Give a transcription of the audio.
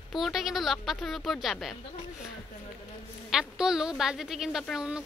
পুরোটা কিন্তু লক পাথরের উপর যাবে। এত লো বাজেটে কিন্তু আপনারা অন্য